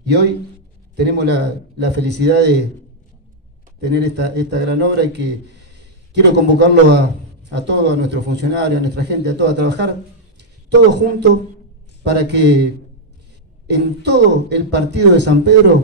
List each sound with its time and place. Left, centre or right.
0.0 s a man's voice: right
3.8 s a man's voice: right
13.7 s a man's voice: right